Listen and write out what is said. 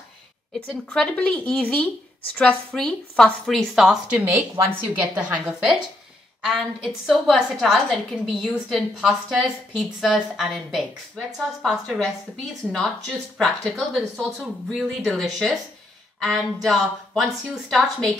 It's incredibly easy, stress-free, fuss-free sauce to make once you get the hang of it. And it's so versatile that it can be used in pastas, pizzas, and in bakes. Red sauce pasta recipe is not just practical, but it's also really delicious. And once you start making